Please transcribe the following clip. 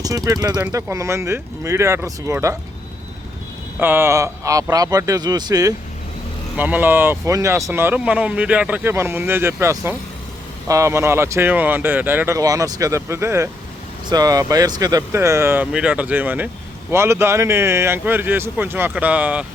చూపించలేదంటే కొంతమంది మీడియాటర్స్ కూడా ఆ ప్రాపర్టీ చూసి మమ్మల్ని ఫోన్ చేస్తున్నారు. మనం మీడియాటర్కి మనం ముందే చెప్పేస్తాం, మనం అలా చేయం అంటే డైరెక్ట్గా ఓనర్స్కే తప్పితే బయర్స్కే తప్పితే మీడియాటర్ చేయమని. వాళ్ళు దానిని ఎంక్వైరీ చేసి కొంచెం అక్కడ.